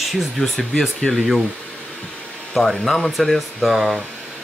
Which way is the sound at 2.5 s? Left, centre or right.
Centre.